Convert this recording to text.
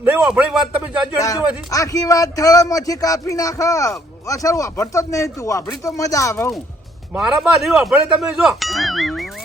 નહીં વાપરી વાત, તમે જાજો હેડજો અહીંથી. આખી વાત થળામાંથી કાપી નાખ. અસર વાપરતો જ નહીં તું. વાપરી તો મજા આવે હું. મારા બા નહીં વાપરે, તમે જો.